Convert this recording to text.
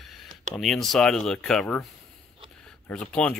On the inside of the cover, there's a plunger.